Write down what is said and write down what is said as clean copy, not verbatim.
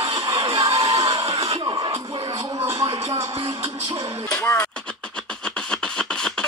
Yo, the way I hold a mic, I'm in control.